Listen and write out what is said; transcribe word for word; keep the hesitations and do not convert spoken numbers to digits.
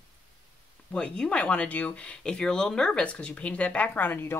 What you might wanna do if you're a little nervous 'cause you painted that background and you don't